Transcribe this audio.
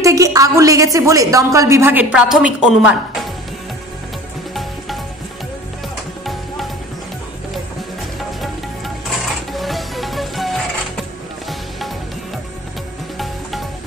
থেকে আগুন লেগেছে বলে দমকল বিভাগের প্রাথমিক অনুমান।